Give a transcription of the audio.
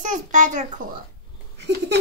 This is better cool.